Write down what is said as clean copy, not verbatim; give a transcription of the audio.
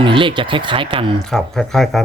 นี่เลขจะคล้าย ๆ กัน ครับคล้ายๆกัน